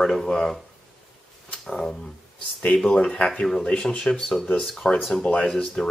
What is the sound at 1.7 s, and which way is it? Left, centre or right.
Speech, centre.